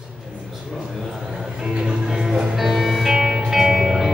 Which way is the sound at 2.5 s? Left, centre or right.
Centre.